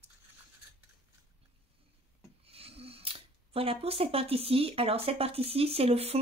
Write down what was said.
Voilà pour cette partie-ci. Alors cette partie-ci, c'est le fond.